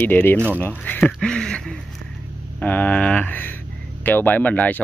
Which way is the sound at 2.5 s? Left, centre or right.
Left.